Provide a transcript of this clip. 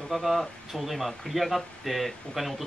とかがちょうど今繰り上がってお金落と。